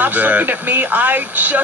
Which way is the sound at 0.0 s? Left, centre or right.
Right.